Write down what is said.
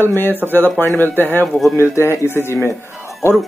में सबसे ज्यादा पॉइंट मिलते हैं वो मिलते हैं ईसीजी में। और।